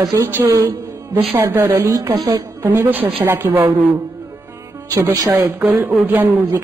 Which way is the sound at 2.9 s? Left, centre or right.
Right.